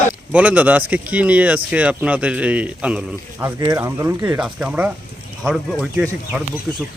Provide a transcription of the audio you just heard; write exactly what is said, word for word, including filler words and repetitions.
বলেন দাদা, আজকে কি নিয়ে আজকে আপনাদের এই আন্দোলন? আজকের আন্দোলনকে আজকে আমরা ভারত ঐতিহাসিক ভারত ভুক্তি চুক্তি।